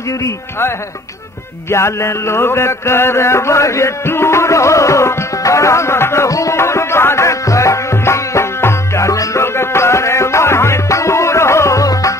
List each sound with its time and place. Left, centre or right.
0.2 s a man's voice: left
1.7 s music: left